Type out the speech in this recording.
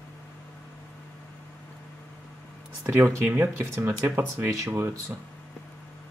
Стрелки и метки в темноте подсвечиваются.